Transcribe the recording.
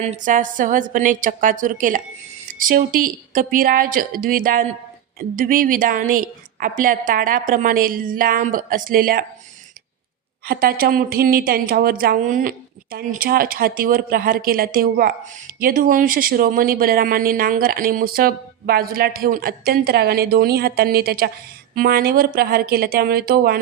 त्यांचा सहजपणे चक्काचूर केला. शेवटी कपिराज द्विविदाने आपल्या ताडाप्रमाणे लांब असलेल्या हाताच्या मुठींनी त्यांच्यावर जाऊन त्यांच्या छातीवर प्रहार केला. तेव्हा यदुवंश शिरोमणी बलरामांनी नांगर आणि मुसळ बाजूला ठेवून अत्यंत रागाने दोन्ही हातांनी त्याच्या मानेवर प्रहार केला. त्यामुळे तो वानर.